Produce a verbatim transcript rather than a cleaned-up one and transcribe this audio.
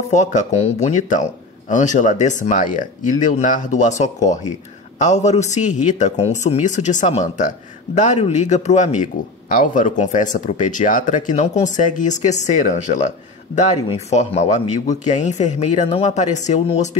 Fofoca com o bonitão. Ângela desmaia e Leonardo a socorre. Álvaro se irrita com o sumiço de Samantha. Dário liga pro amigo. Álvaro confessa pro pediatra que não consegue esquecer Ângela. Dário informa ao amigo que a enfermeira não apareceu no hospital.